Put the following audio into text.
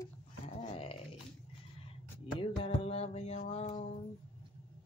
Hey, you got a love of your own.